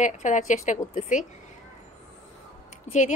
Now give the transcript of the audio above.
ফেলার চেষ্টা করতেছি। যেদিন।